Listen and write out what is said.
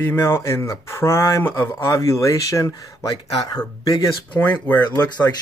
Female in the prime of ovulation, like at her biggest point where it looks like